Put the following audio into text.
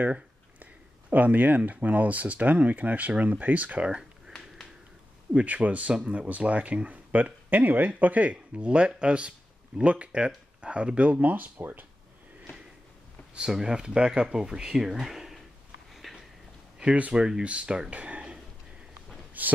On the end when all this is done, and we can actually run the pace car, which was something that was lacking. But anyway, okay, let us look at how to build Mosport. So we have to back up over here. Here's where you start.